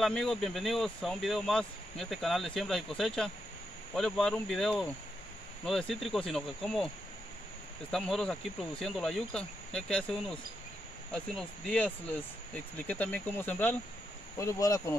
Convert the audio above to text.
Hola amigos, bienvenidos a un video más en este canal de Siembra y Cosecha. Hoy les voy a dar un video no de cítricos, sino que cómo estamos nosotros aquí produciendo la yuca, ya que hace unos días les expliqué también cómo sembrarla. Hoy les voy a dar a conocer.